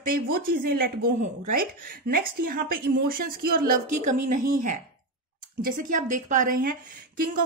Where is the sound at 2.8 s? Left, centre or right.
Right.